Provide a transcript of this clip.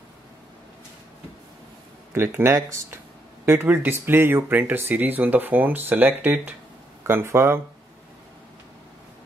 Click next. It will display your printer series on the phone. Select it, confirm.